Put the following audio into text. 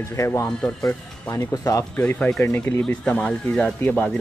जो है वो आमतौर पर पानी को साफ़ प्योरीफाई करने के लिए भी इस्तेमाल की जाती है। बाज़।